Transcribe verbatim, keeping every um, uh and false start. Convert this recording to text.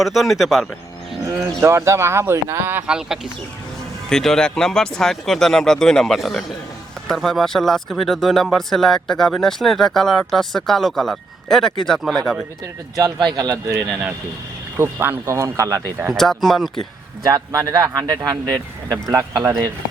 করে তো নিতে পারবে। উম, দরদাম আহামরি না, হালকা কিছু। ভিডিওর এক নাম্বার সাইড করে দেন, আমরা দুই নাম্বারটা দেখি। ডাক্তার ভাই মার্শাল্লাহ, আজকে ভিডিও দুই নাম্বার ছেলে একটা গাভী আসলেন, এটা কালারটা আসছে কালো কালার, এটা কি জাত মানে গাভী? ভিতরে একটু জলপাই কালার ধরে নেন আর কি, খুব আনকমন কালার এটা। জাত মান কি? জাত মানে এটা হান্ড্রেড হান্ড্রেড, এটা ব্ল্যাক কালারের।